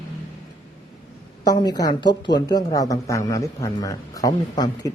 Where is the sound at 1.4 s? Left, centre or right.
Centre.